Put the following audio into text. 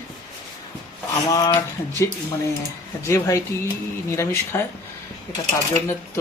আমার যে ভাইটি নিরামিষ খায়, এটা তার জন্য।